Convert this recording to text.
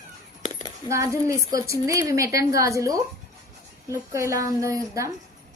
గాజులు తీసుకొచ్చింది. ఇవి మెటన్ గాజులు. లుక్ ఎలా ఉందో చూద్దాం.